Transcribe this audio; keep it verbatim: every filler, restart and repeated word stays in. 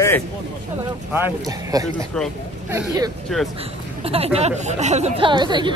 Hey. Hello. Hi. This is Crow. Thank you. Cheers. I know. I have the power. Thank you.